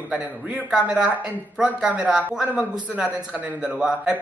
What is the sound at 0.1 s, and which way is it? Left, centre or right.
A woman's voice, centre.